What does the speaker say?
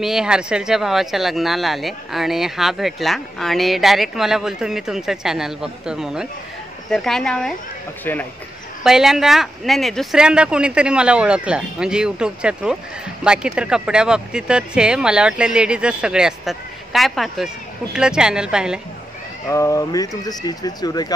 मी हर्षलच्या भावाच्या लग्नाला आले आणि हा भेटला आणि डायरेक्ट मला बोलतो, मी तुमचं चॅनल बघतोय म्हणून. तर काय नाव आहे? अक्षय नाईक. पहिल्यांदा नाही नाही, दुसऱ्यांदा कोणीतरी मला ओळखलं म्हणजे यूट्यूबच्या थ्रू. बाकी तर कपड्याबाबतीतच आहे, मला वाटलं लेडीजच सगळे असतात. काय पाहतोस, कुठलं चॅनल पाहिलंय? मी तुमचं स्टिच विथ सुरेखा.